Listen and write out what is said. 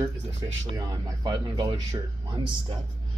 Shirt is officially on, my $500 shirt. One step.